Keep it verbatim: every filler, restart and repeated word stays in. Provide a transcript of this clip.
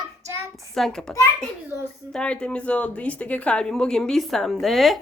Sen kapat. Tertemiz olsun. Tertemiz oldu. İşte Gökalp'im bugün bilsem de.